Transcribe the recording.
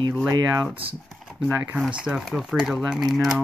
layouts and that kind of stuff, feel free to let me know.